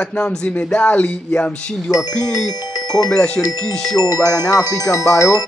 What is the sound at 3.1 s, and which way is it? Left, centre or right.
Speech, left.